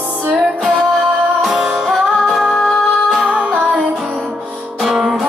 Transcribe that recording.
있을까? 나에게.